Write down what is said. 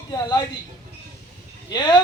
ပြန်လိုက်သည်။ ရဲ။